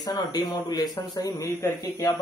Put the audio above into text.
और डीमॉड्यूलेशन से ही मिल करके क्या